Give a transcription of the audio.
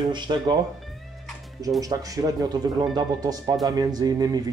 Już tego, że już tak średnio to wygląda, bo to spada między innymi,